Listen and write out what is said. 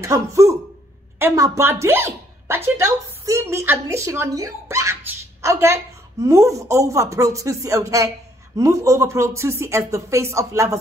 Kung Fu in my body, but you don't see me unleashing on you, bitch. Okay? Move over, Pearl Thusi, okay? Move over, Pearl Thusi, as the face of Lovers.